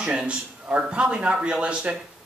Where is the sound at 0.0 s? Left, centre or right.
Centre.